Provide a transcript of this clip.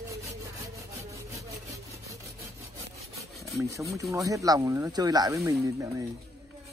Mình sống với chúng nó hết lòng, nó chơi lại với mình thì mẹ này.